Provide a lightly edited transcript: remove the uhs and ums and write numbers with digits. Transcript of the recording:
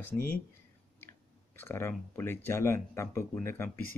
Ni sekarang boleh jalan tanpa gunakan PC.